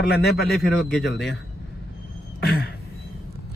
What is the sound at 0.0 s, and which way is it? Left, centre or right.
Speech, left.